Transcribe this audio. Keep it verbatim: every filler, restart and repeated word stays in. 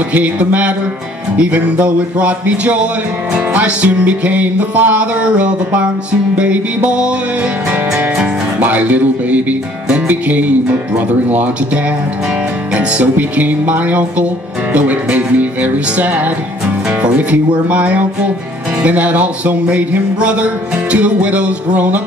Complicate the matter, even though it brought me joy. I soon became the father of a bouncing baby boy. My little baby then became a brother-in-law to Dad, and so became my uncle, though it made me very sad. For if he were my uncle, then that also made him brother to the widow's grown-up.